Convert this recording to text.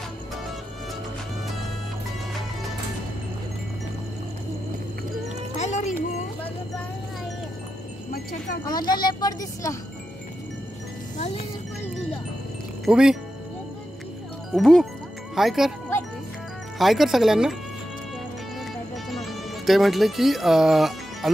Hello Rihu, मच्छर. आम्हाला leopard दिसला, मला लेपर्ड दिला. उभी उभू, हाय कर, हाय कर सगळ्यांना. ते म्हटले की.